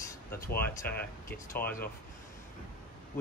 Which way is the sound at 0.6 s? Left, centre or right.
Centre.